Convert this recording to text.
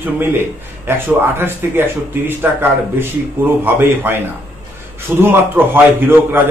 মিলে 128 থেকে 130 টাকার বেশি কোনোভাবেই হয় না। শুধুমাত্র হয় হীরক রাজা।